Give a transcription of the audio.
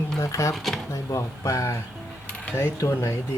นะครับ ในบ่อปลา ใช้ตัวไหนดี